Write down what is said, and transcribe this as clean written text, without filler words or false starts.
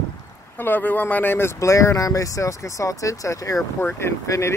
Hello everyone, my name is Blair and I'm a sales consultant at Airport Infiniti.